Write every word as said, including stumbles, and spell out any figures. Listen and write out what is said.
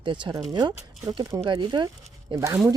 때처럼요. 이렇게 분갈이를 마무리.